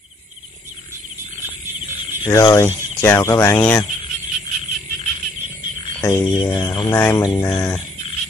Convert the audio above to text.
Rồi, chào các bạn nha. Thì hôm nay mình